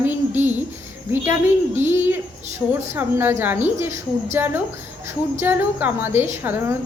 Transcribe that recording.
Vitamin ডির source আমরা জানি যে সূর্যালোক। সূর্যালোক আমাদের সাধারণত।